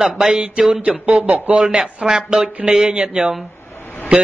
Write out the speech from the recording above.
ដើម្បីជូនចំពោះបុគ្គលអ្នកស្លាប់ដូចគ្នាញាតិញោម។ គឺ